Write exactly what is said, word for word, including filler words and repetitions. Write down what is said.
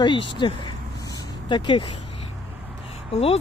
Героїчних таких.